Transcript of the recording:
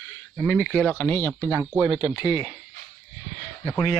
ยังไม่มีเครือหรอกอันนี้ยังเป็นยางกล้วยไม่เต็มที่ เดี๋ยวพรุ่งนี้